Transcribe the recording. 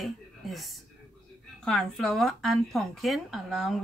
Is corn flour and pumpkin along.